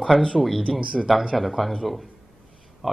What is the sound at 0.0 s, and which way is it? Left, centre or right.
Speech, centre.